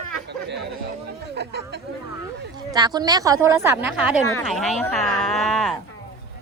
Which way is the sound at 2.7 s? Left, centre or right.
Centre.